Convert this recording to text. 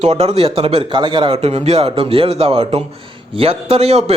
தொடர்ந்து எத்தனை பேர், கலைஞராகட்டும், எம்ஜிஆர் ஆகட்டும், ஜெயலலிதாவாகட்டும், எத்தனையோ பேர்.